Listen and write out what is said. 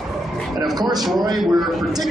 And of course, Roy, we're particularly